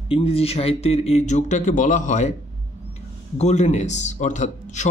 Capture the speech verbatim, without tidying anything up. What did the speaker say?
ইংরেজি সাহিত্যের এই যুগটাকে বলা হয় গোল্ডেন এজ, অর্থাৎ।